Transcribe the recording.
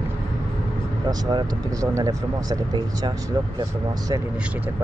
Vreau să vă arăt un pic zonele frumoase de pe aici și locurile frumoase, liniștite cu.